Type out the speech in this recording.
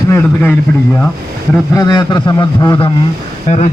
എടുത്ത് കയ്യിൽ പിടിക്കുക. രുദ്രനേത്ര സമദ്ഭൂതം.